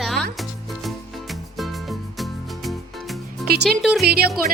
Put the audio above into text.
Kitchen tour video కూడా.